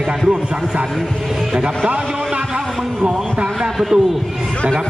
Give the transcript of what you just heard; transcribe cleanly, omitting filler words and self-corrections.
การร่วมสังสรรค์นะครับก็โยนมาครับมือของทางด้านประตูนะครับ